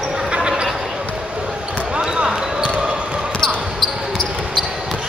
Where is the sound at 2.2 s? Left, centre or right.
Right.